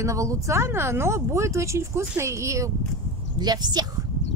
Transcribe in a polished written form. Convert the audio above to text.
Луциана, но будет очень вкусно и для всех.